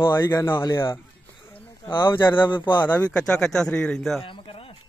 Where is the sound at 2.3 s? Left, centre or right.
Left.